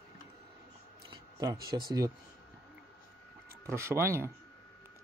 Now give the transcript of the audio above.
Так, сейчас идет прошивание.